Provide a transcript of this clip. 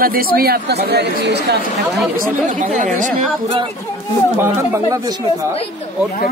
बांग्लादेश में आपका इसका बांग्लादेश में पूरा उत्पादन बांग्लादेश में था और।